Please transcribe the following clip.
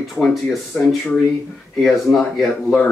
20th century, he has not yet learned.